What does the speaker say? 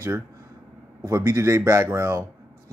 With a BJJ background.